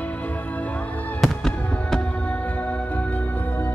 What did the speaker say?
(no speech)